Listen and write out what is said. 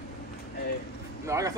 Hey, no, I got.